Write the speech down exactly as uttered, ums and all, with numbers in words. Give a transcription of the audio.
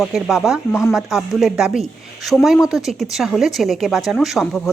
যুবকের বাবা মোহাম্মদ আব্দুলের দাবি, সময় মতো চিকিৎসা হলে ছেলেকে বাঁচানো সম্ভব হতো।